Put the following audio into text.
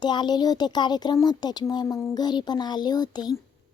ते आलेले होते, कार्यक्रम होता, त्याच्यामुळे मग घरी पण आले होते.